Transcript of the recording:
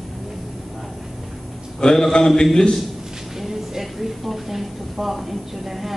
ܩܪܝ ܠܗ ܩܐܠܢ ܒEnglish. It is a dreadful thing to fall into the